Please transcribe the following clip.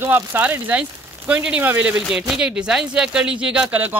आप सारे design quantity में अवेलेबल किए हैं, ठीक है। डिज़ाइन चेक कर लीजिएगा, कलर।